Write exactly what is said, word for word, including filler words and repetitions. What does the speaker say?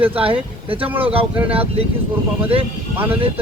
आहे. त्याच्यामुळं गावकऱ्यांनी आज लेखी स्वरूपामध्ये माननीय.